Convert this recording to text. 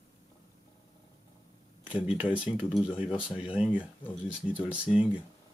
It can be interesting to do the reverse engineering of this little thing.